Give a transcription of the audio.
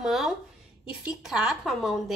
Mão e ficar com a mão.